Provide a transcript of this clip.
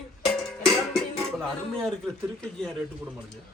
அருமையா இருக்கிற திருக்கைக்கு ஏன் ரேட்டு கூட மாட்டேங்குது?